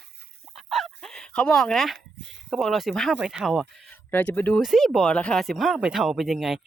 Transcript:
เขาบอกนะเขาบอกเรา15ใบเทาอ่ะ เราจะไปดูซิบ่อราคา15ใบเทาเป็นยังไง